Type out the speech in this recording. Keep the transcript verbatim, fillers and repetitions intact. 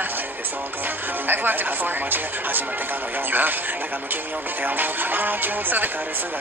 I've walked it before. You have? So.